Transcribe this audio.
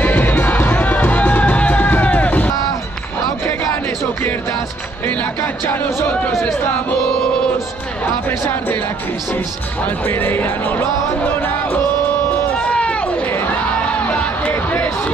Aunque ganes o pierdas, en la cancha nosotros estamos. A pesar de la crisis, al Pereira no lo abandonamos. En la banda que te